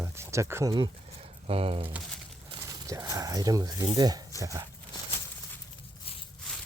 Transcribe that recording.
진짜 큰, 자, 이런 모습인데, 자.